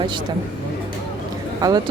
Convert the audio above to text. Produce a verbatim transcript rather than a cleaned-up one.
Бачите? Але тут.